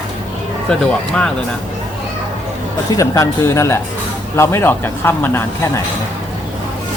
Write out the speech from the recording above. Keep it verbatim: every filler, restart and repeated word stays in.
สะดวกมากเลยนะ และที่สำคัญคือนั่นแหละ เราไม่ได้ออกจากถ้ำมานานแค่ไหนแล้วเนี่ย